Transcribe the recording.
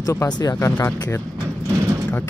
Itu pasti akan kaget.